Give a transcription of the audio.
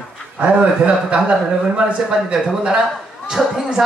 아유, 대답부터 하려면 얼마나 쎄빠진데. 더군다나 첫 행사.